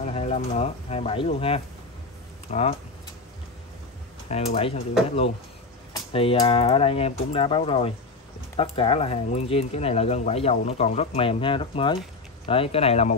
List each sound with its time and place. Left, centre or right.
0.0 s speech: left
4.3 s speech: left